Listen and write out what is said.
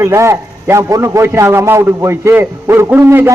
இல்ல, என் பொண்ணு கோச்சு அவங்க அம்மா வீட்டுக்கு போயிடுச்சு. ஒரு குடும்ப.